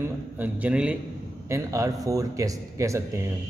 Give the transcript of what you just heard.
Generally NR4 कह सकते हैं।